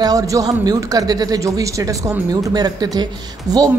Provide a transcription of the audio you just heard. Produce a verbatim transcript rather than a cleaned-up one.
और जो हम म्यूट कर देते थे, जो भी स्टेटस को हम म्यूट में रखते थे, वो।